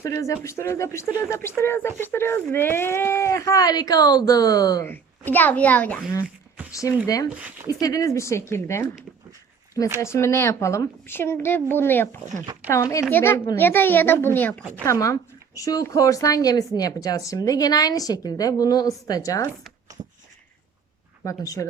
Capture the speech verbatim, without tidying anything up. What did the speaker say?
Yapıştırıyoruz, yapıştırıyoruz, yapıştırıyoruz, yapıştırıyoruz, yapıştırıyoruz ve harika oldu. Bir daha, bir daha, bir daha. Şimdi istediğiniz bir şekilde. Mesela şimdi ne yapalım? Şimdi bunu yapalım. Tamam, Ediz Bey Ya da bunu ya da ya da istedi. Bunu yapalım. Tamam. Şu korsan gemisini yapacağız şimdi. Gene aynı şekilde bunu ısıtacağız. Bakın şöyle.